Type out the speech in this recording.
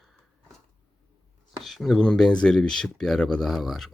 Şimdi bunun benzeri bir şık bir araba daha var.